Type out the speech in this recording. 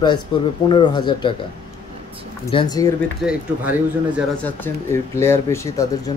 Price পড়বে 15,000 টাকা। Dancing এর ভিতরে একটু ভারী ওজনে যারা চাচ্ছেন, লেয়ার বেশি, তাদের জন্য।